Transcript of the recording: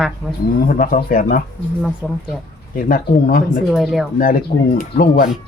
มักไหม เพิ่นมัก28เนาะ มา28 เลขหน้ากุ้งเนาะ เพิ่นซื้อไว้แล้ว หน้าเลขกุ้งลงวัน